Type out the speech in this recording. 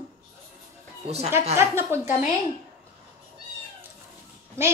Pusa ka. Kat-kat na pod kami.